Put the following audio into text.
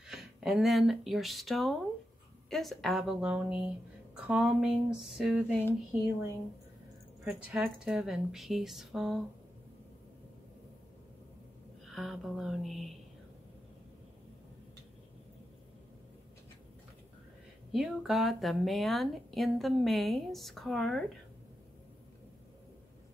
And then your stone is abalone, calming, soothing, healing, protective, and peaceful. Abalone. You got the Man in the Maze card.